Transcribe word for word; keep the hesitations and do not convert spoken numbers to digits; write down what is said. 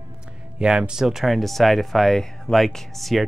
Yeah, I'm still trying to decide if I like C R.